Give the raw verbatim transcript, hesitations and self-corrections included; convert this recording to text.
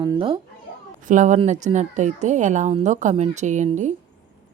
ఉందో. ఫ్లవర్ నచ్చినట్టయితే ఎలా ఉందో కమెంట్ చేయండి.